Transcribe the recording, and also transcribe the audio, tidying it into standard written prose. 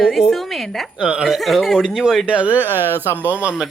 Zoom ചെയ്യണ്ട. അതെ, ഒടിഞ്ഞു പോയിട്ട് അത് സംഭവം വന്നിട്ട്.